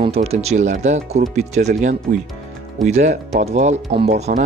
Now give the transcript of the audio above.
14-yillarda qurib bitkazilgan uy. Uyda podval, omborxona.